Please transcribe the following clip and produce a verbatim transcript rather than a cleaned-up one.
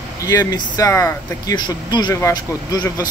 Є місця такі, що дуже важко, дуже.